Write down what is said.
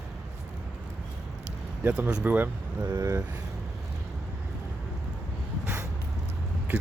Ja tam już byłem.